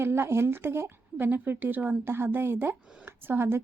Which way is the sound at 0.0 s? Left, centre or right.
Right.